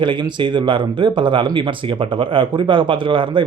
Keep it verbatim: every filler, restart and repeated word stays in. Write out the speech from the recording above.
செய்துள்ளார் என்று பலராலும் விமர்சிக்கப்பட்டவர். அஹ் குறிப்பாக பார்த்தீர்களாக இருந்தால்.